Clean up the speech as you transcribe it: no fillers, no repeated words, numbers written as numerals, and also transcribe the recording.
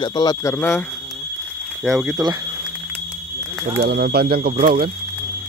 Agak telat karena ya begitulah. Perjalanan panjang ke Berau kan.